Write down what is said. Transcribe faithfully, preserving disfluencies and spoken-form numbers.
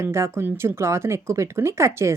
కొంచెం క్లాత్ని ఎక్కువ పెట్టుకుని కట్ చేస్తాను.